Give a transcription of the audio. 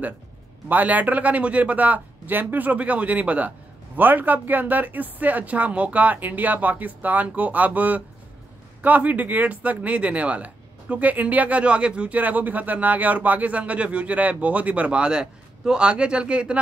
Bilateral का नहीं मुझे पता, चैंपियंस ट्रॉफी का मुझे नहीं पता, वर्ल्ड कप के अंदर इससे अच्छा मौका इंडिया पाकिस्तान को अब काफ़ी डिकेड्स तक नहीं देने वाला है, क्योंकि इंडिया का जो आगे फ्यूचर है वो भी खतरनाक है और पाकिस्तान का जो फ्यूचर है बहुत ही बर्बाद है। तो आगे चल के इतना।